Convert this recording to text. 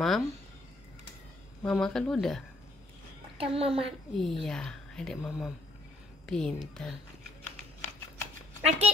Mam? Mama kan udah. Udah mama. Iya, adik mamam. Pintar. Lagi.